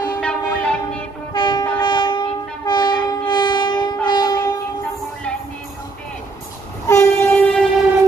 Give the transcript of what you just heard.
3 নম্বর line দিয়ে through train pass হবে। 3 নম্বর line দিয়ে থ্রু ট্রেন পাস হবে। 3 নম্বর লাইন দিয়ে থ্রু ট্রেন।